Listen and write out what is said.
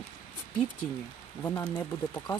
В півтіні вона не буде показувати.